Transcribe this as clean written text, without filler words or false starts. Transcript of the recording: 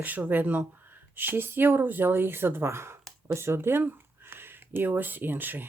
Якщо видно, 6 євро, взяла їх за 2. Ось один і ось інший.